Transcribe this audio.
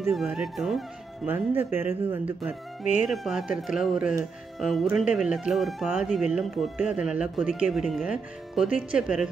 வரட்டும். வந்த பிறகு வந்து வேறு பாத்திரத்தில் ஒரு உருண்டை வெல்லத்தில் ஒரு பாதி வெல்லம் போட்டு அதை நல்லா கொதிக்க விடுங்க. கொதித்த பிறகு.